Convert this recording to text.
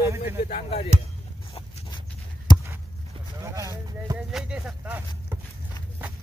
नहीं दे सकता।